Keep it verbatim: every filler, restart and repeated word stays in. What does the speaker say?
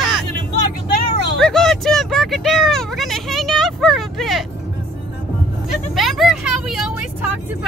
Embarcadero. We're going to Embarcadero. We're gonna hang out for a bit. Remember how we always talked about